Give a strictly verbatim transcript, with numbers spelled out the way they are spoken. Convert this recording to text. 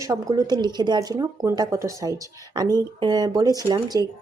সবগুলোতে লিখে দেওয়ার জন্য কোনটা কত সাইজ। আমি বলেছিলাম যে।